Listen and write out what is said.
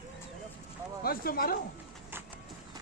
Kaç numara?